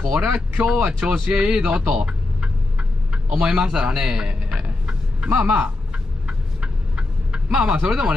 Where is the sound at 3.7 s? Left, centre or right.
Right.